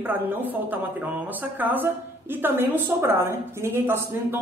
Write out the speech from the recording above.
Para não faltar material na nossa casa e também não sobrar, né? Porque ninguém tá